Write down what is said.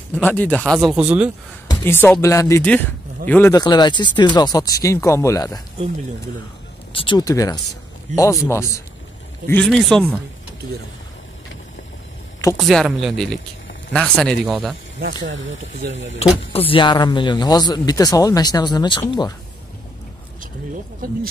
Nima deydi, hazil huzuli insof bilan deydi. Yo'lida qilib aytsangiz tezroq sotishga imkon bo'ladi. 10 million bo'ladi. Chicha o'tib berasiz. Oz-moz. 100 ming so'mmi? O'tib beraman. 9,5 million deylik. Naqd sanaydigan odam. Naqd sanaydigan 9,5 ga. 9,5 millionga. Hozir bitta savol, mashinamiz nima chiqimi bor? Chiqimi yo'q, faqat.